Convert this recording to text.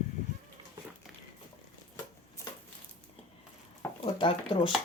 Отак трошки.